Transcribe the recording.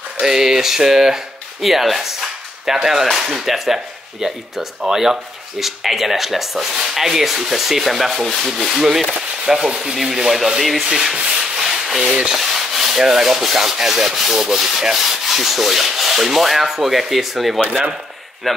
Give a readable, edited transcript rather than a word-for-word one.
És ilyen lesz. Tehát el lesz tüntetve, ugye itt az alja, és egyenes lesz az egész, úgyhogy szépen be fogunk tudni ülni, be fog tudni ülni majd a Davis is, és jelenleg apukám ezzel dolgozik, ezt csiszolja. Hogy ma el fog-e készülni, vagy nem, nem.